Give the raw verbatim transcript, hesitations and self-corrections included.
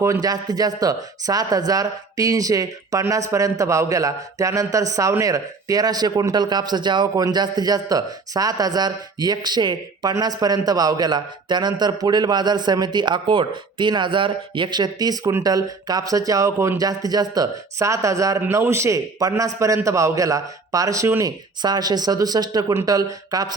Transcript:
होऊन जास्तीत जास्त सात हजार तीनशे पन्नासपर्यंत भाव गेला. त्यानंतर सावनेर तेराशे क्विंटल कापसाची आवक होऊन जास्तीत जास्त सात हजार एकशे पन्नासपर्यंत भाव गेला. त्यानंतर पुढील बाजार समिती अकोट तीन हजार एकशे तीस क्विंटल कापसाची आवक होऊन जास्तीत जास्त सात हजार नऊशे पन्नासपर्यंत भाव गेला. पारशिवनी सहाशे सदुसष्ट क्विंटल कापसा.